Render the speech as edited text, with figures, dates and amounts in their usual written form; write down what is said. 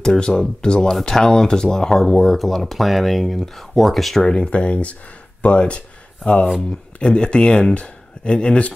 There's a lot of talent, there's a lot of hard work, a lot of planning and orchestrating things, but and at the end, and it's